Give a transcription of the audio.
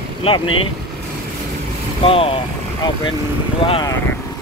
รอบนี้ ก็เอาเป็นว่า